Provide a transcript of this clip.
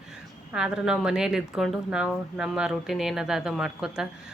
ಆದ್ರೆ ನಾವು ಮನೇಲಿ ಇದ್ಕೊಂಡು ನಾವು ನಮ್ಮ ರೂಟೀನ್ ಏನದ ಅದು ಮಾಡ್ಕೋತಾ.